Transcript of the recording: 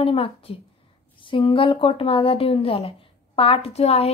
आणि मागची single quote माझा देऊन झालाय. पाठ जो आहे.